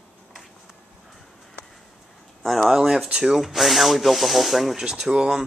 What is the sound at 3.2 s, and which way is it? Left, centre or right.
Rub, centre.